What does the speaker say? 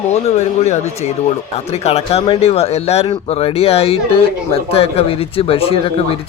മൂന്ന് പേരും കൂടി അത് ചെയ്തോളും. രാത്രി കടക്കാൻ വേണ്ടി എല്ലാവരും റെഡിയായിട്ട് മെത്തയൊക്കെ വിരിച്ച് ബെഡ്ഷീറ്റൊക്കെ വിരിച്ച്.